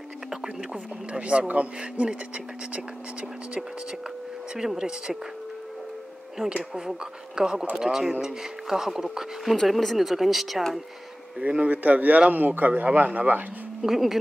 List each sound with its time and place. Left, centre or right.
0.3 s speech: centre
1.1 s speech: right
4.6 s speech: centre
7.3 s speech: centre
9.7 s speech: centre
9.9 s speech: centre
11.3 s a man's voice: right
13.8 s speech: centre